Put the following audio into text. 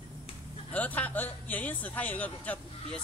而也因此，它有一个叫别。